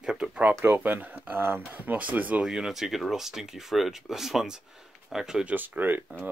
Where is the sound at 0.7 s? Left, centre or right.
Right.